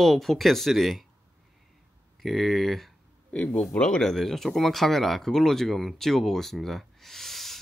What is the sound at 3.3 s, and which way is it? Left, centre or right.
Speech, left.